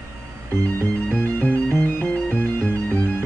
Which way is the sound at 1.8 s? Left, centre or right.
Left.